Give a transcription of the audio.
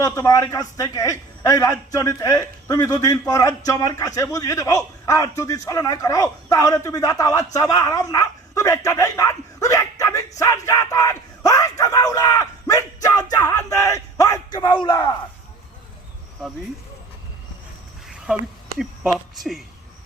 তোমার কাছ থেকে এই রাজ্য নিতে। তুমি দুদিন পর রাজ্য আমার কাছে বুঝিয়ে দেবো। আর যদি ছলনা করো তাহলে তুমি দাতা বাচ্চা বা আরাম না, তুমি একটা বেঈমান, তুমি একটা বিশ্বাসঘাতক। হক মাওলা মির্জা জাহান রে, হক মাওলা। আমি কি ভাবছি?